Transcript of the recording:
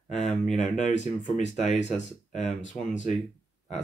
You know, knows him from his days as Swansea at